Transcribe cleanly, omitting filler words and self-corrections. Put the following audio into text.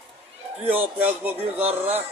প্রিয় ফেসবুক ইউজাররা।